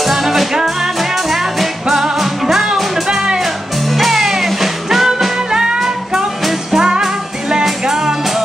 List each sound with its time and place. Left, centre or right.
0.0 s music: centre
5.5 s music: centre
5.8 s music: centre